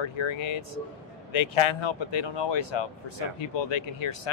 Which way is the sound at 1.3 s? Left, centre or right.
Left.